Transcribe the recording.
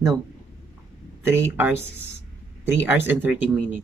No, 3 hours, 3 hours and 30 minutes.